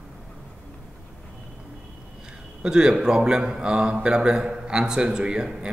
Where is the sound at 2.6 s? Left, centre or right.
Centre.